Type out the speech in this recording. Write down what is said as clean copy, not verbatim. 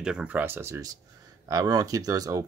Different processors. We won't keep those open.